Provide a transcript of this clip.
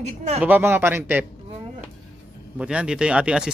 Gitna. Baba mga paring tep. Buti na, dito yung ating assistant.